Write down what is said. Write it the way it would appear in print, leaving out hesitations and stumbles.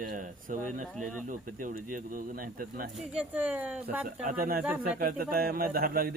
सवय नसलेले लोक तेवढे एक दोघं नाही तर नाही. तिच्याच आता नाही तर सकाळचा टाइम आहे, धार लागली.